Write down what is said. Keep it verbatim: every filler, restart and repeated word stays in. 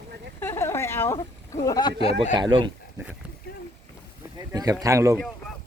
ไม่เอากลัว เกี่ยวบกล้าลงนะครับ นี่ครับทางลง